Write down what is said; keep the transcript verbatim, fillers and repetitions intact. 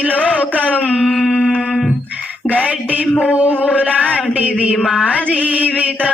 లోకం, గడ్డి పువ్వు లాంటిది మా జీవితం.